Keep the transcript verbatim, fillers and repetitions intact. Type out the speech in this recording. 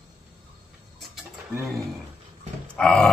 Mm. Ah.